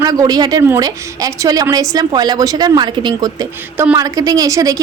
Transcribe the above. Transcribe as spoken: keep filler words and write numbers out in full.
আমরা গড়িয়াহাটের মোড়ে। অ্যাকচুয়ালি আমরা এসেছিলাম পয়লা বৈশাখের মার্কেটিং করতে। তো মার্কেটিং এসে দেখি।